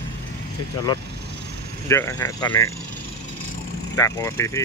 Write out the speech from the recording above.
ที่จอดรถ เยอะฮะตอนนี้ จากปกติที่